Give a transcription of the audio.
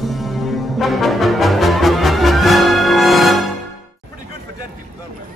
Pretty good for dead people, don't we?